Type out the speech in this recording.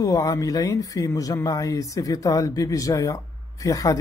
عاملين في مجمع سيفيتال ببجاية في حادث.